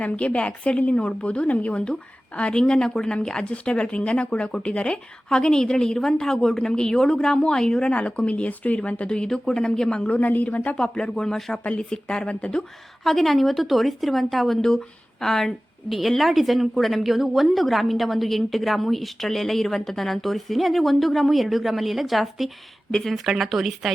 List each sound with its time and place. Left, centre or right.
0.0 s a woman's voice: left
5.3 s a woman's voice: centre; by 8.8 s left
9.0 s a woman's voice: centre
10.1 s a woman's voice: left
10.8 s a woman's voice: left
11.8 s a woman's voice: centre
13.1 s a woman's voice: centre
15.9 s a woman's voice: centre
22.9 s speech: centre
23.1 s a woman's voice: centre